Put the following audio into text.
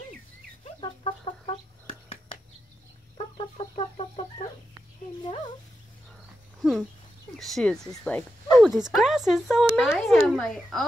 Hello. She is just like, oh, this grass is so amazing. I have my